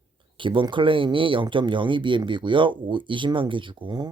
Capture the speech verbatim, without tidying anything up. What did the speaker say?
기본 클레임이 영 점 영이 비엔비고요. 이십만 개 주고.